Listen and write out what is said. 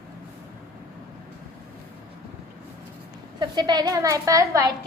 सबसे पहले हमारे पास वाइट।